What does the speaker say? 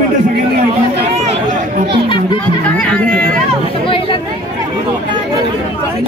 सगळ्यांनी ऐका, आपण मागे थांबा, पुढे नका.